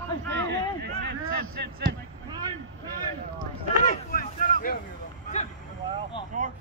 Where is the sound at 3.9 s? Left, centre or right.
Left.